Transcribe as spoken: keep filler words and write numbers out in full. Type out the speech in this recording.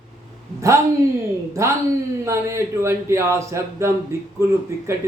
ధన్ ధన్ అనేటువంటి ఆ శబ్దం దిక్కులు పిక్కటి.